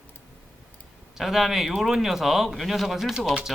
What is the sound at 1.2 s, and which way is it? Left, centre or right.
Speech, centre.